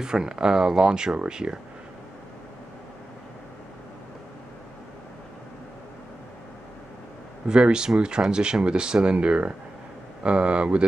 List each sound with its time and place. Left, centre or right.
0.0 s speech: centre
7.4 s speech: centre